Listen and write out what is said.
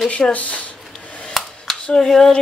Delicious. So here